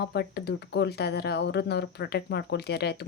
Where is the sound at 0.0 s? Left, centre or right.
Left.